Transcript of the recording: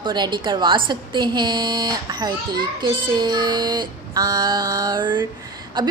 Ready करवा सकते हैं हर तरीके से। और अभी।